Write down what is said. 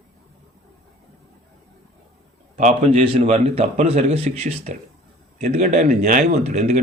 పాపం చేసిన వారిని తప్పనిసరిగా శిక్షిస్తాడు. ఎందుకంటే ఆయన న్యాయవంతుడు. ఎందుకంటే